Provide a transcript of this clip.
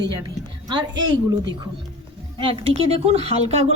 যাবে। আর এইগুলো দেখুন, একদিকে দেখুন হালকা।